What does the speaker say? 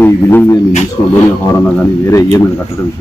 ఈ బిల్డింగ్ మీద మేము తీసుకున్న లోన్ వ్యవహారం కానీ వేరే ఈఎంఐలు కట్టడం.